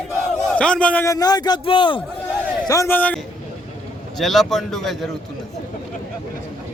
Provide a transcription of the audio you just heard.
చాంద్ బాషా గారి నాయకత్వం, చాంద్ బాషా. జల పండుగ జరుగుతున్నది.